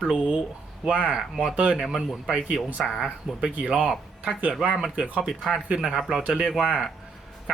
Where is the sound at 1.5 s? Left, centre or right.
Right.